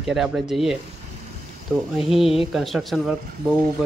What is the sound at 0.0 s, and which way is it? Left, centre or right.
Speech, centre.